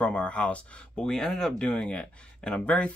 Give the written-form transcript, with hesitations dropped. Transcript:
From our house, but we ended up doing it, and I'm very